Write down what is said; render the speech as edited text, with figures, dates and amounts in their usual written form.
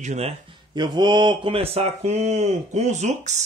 Né? Eu vou começar com o Zux.